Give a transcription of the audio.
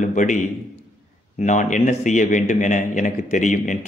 கொள்ளும்படி நான் என்ன செய்ய வேண்டும் என எனக்கு தெரியும்.